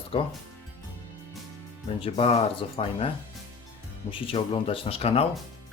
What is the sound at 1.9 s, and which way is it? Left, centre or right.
Speech, centre.